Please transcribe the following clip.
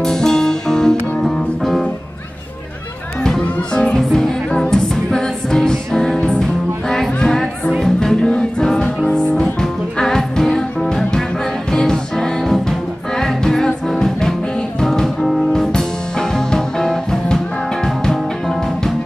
She's into superstitions, black cats and voodoo dolls. I feel a premonition that girl's gonna make me fall.